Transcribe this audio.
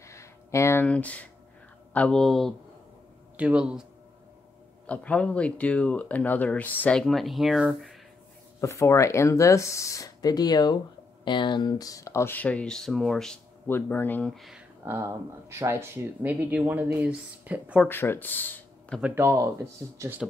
And I will I'll probably do another segment here before I end this video, and I'll show you some more woodburning. Try to maybe do one of these portraits of a dog. It's just a